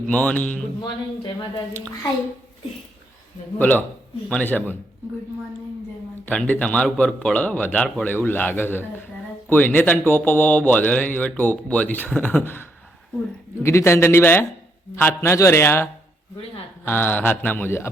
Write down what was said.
Morning. Good morning, જય માતાજી. બોલો મનીષા બોન. ગુડ મોર્નિંગ, જય માતા. ઠંડી તમારા ઉપર પડે, વધારે પડે એવું લાગે છે. કોઈને તને ટોપ બોધે નહીં હોય, ટોપ બોધી કીધું તને ઠંડી ભાઈ હાથના ચો રે આ. હા, હાથના મોજા.